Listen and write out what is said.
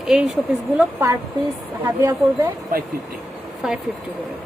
এই শোপিসগুলো per piece হাদিয়া পড়বে 550। 550 করে।